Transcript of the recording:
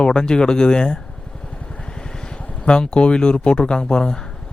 உடஞ்சி கிடக்குது. தான் கோவிலூர் போட்டிருக்காங்க பாருங்கள்.